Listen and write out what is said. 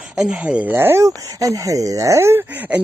And hello, and hello, and